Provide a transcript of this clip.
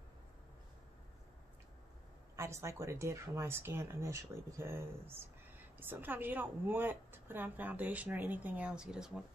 I just like what it did for my skin initially, because sometimes you don't want to put on foundation or anything else. You just want